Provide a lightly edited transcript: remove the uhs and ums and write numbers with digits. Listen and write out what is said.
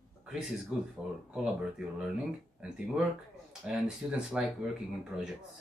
CRIS is good for collaborative learning and teamwork, and students like working in projects.